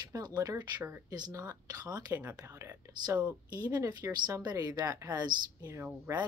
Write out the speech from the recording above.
Literature is not talking about it. So even if you're somebody that has, read